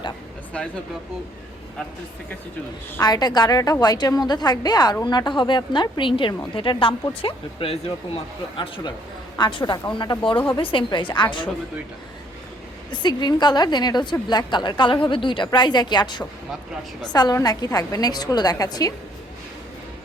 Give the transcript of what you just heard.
Size হবে আপু 38 থেকে 46। আর এটা গারারাটা হোয়াইটের মধ্যে থাকবে, আর ওড়নাটা হবে আপনার প্রিন্টের মধ্যে। এটার দাম পড়ছে? প্রাইস দেবো আপু মাত্র 800 টাকা। 800 টাকা। ওড়নাটা বড় হবে, same price 800। হবে দুইটা। Sea green colour, দেন এটা হচ্ছে black colour. Colour হবে দুইটা, প্রাইস একই 800। মাত্র 800 টাকা। সালোয়ার একই থাকবে। নেক্সটগুলো দেখাচ্ছি।